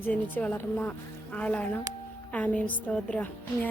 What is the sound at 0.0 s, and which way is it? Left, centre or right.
Speech, left.